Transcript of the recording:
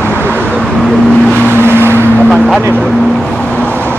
Man kann nicht.